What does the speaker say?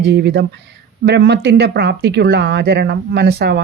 ജീവിതം, ബ്രഹ്മത്തിന്റെ പ്രാപ്തിക്കുള്ള ആചരണം, മനസാ.